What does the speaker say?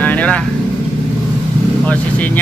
Nah, inilah posisinya.